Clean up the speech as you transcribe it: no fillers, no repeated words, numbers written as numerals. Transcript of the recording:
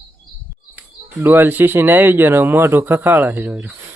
ડોલ શીશીને આવી ગયો ને મોઢું ખખાડા છે.